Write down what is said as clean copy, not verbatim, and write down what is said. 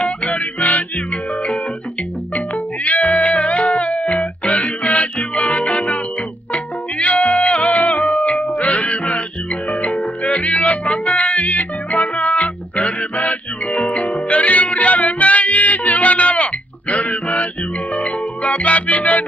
Erhi mẹ ji vwo. Iye, erhi mẹ ji vwo nana. Iyo, erhi mẹ ji vwo. Erhi ro fọ mẹ i ji vwo na. Erhi mẹ ji vwo. Erhi urhiẹvwe mẹ i ji vwo na vwọ. Erhi mẹ ji vwo. Baba bi nene.